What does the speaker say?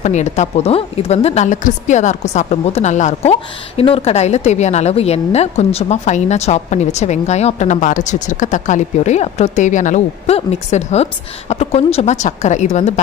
பண்ணி எடுத்தால் போதும். இது வந்து நல்ல கிறிஸ்பியாக தான் இருக்கும், சாப்பிடும்போது நல்லாயிருக்கும். இன்னொரு கடாயில் தேவையான அளவு எண்ணெய், கொஞ்சமாக ஃபைனாக சாப் பண்ணி வச்ச வெங்காயம், அப்புறம் நம்ம அரைச்சி வச்சிருக்க தக்காளி பியூரி, அப்புறம் தேவையான அளவு உப்பு, மிக்சட் ஹெர்ப்ஸ், அப்புறம் கொஞ்சமாக சர்க்கரை. இது வந்து